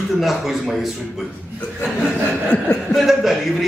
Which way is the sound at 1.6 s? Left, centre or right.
Left.